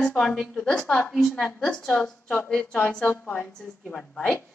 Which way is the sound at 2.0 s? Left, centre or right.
Centre.